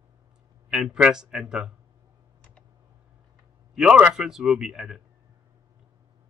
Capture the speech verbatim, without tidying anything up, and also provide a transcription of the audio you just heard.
and press enter. Your reference will be added.